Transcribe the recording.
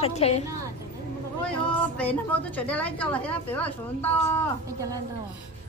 Ôi ôi, bé nó tôi trở đây lấy cho là thế, bé vào xuống to. Cho lên thôi.